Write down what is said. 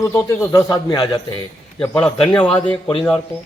होती है तो 10 आदमी आ जाते हैं। ये बड़ा धन्यवाद है कोडीनार को।